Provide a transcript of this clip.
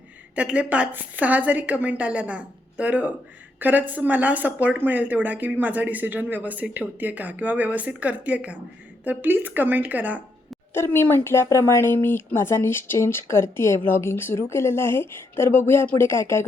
त्यातले 5-6 जरी कमेंट आल्या ना, तर खरंच मला सपोर्ट मिळेल तेवढा की मी माझा डिसिजन व्यवस्थित ठेवते आहे का किंवा व्यवस्थित करते आहे का. तर प्लीज कमेंट करा. तर मी म्हटल्याप्रमाणे मी माझा निश चेंज करते आहे, व्लॉगिंग सुरू केलेलं आहे. तर बघूया पुढे काय काय.